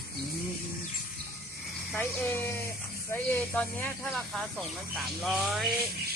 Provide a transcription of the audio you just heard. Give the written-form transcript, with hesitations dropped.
ไซส์ A ไซส์ A ตอนเนี้ยถ้าราคาส่งมัน300